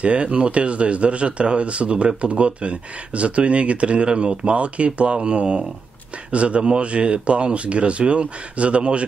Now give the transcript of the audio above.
Но те, за да издържат, трябва и да са добре подготвени. Зато и ние ги тренираме от малки, плавно, за да може, плавно си ги развивам, за да може.